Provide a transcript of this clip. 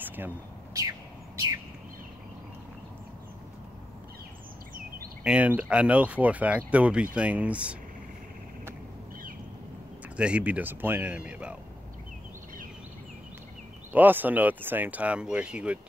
Him. And I know for a fact there would be things that he'd be disappointed in me about. But I also know at the same time where he would